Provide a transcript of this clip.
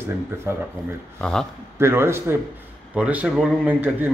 De empezar a comer. Ajá. Pero este, por ese volumen que tiene,